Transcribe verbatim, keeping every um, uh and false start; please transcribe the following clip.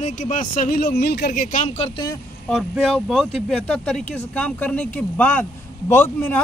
के बाद सभी लोग मिल करके काम करते हैं और बहुत ही बेहतर तरीके से काम करने के बाद बहुत मेहनत।